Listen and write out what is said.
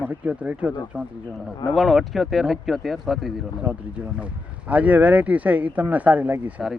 77 78 34 09. 99 78 77 34 09. 34 09. આ જે વેરાયટી છે એ તમને સારી લાગી છે? સારી.